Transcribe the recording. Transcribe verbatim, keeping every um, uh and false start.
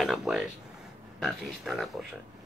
Bueno, pues así está la cosa.